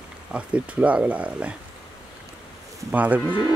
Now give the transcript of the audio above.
अस्ति ठुलो आगो लाग्यो होला। बाँदर पनि।